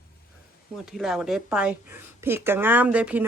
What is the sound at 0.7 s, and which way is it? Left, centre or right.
Speech, centre.